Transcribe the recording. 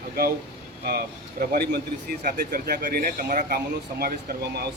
અગાઉ પ્રભારી મંત્રીશ્રી સાથે ચર્ચા કરીને તમારા કામોનો સમાવેશ કરવામાં આવશે.